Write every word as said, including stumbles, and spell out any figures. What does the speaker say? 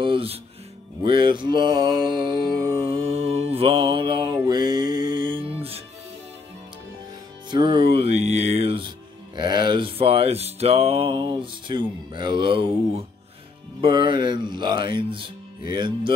With love on our wings. Through the years, as fire starts to mellow, burning lines in the